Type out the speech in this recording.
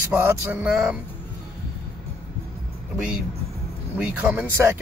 Spots, and we come in second.